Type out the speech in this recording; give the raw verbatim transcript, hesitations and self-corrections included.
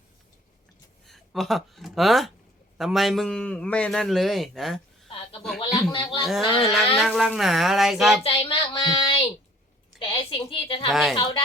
ว่าฮะทำไมมึงไม่นั่นเลยนะ ปากก็บอกว่ารักนักรัก เอ หนา อรักนักรักหนาอะไรครับ เสียใจมากมาย แต่ไอสิ่งที่จะทำให้เขาได้